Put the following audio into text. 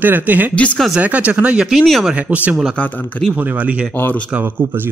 रहते हैं, जिसका जायका चखना यकीनी अमर है, उससे मुलाकात अनकरीब होने वाली है और उसका वकू पजीर।